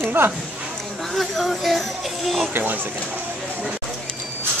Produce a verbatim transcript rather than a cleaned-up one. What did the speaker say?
Ba? Okay, one second.